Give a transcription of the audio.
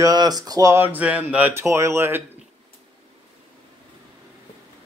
Just clogs in the toilet.